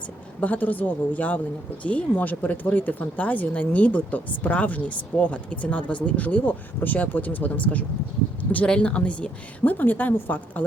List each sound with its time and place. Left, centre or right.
0.3 s speech: left
8.6 s speech: left
9.7 s speech: left